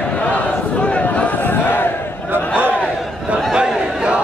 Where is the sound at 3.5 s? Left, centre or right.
Centre.